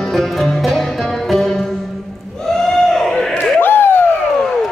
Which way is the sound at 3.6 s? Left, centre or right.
Left.